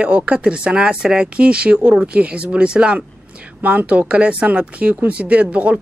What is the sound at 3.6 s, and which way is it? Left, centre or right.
Speech, right.